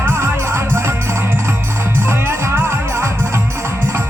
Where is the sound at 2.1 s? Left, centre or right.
Right.